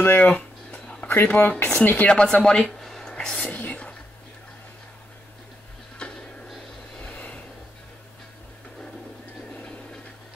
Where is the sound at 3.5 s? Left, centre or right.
Left.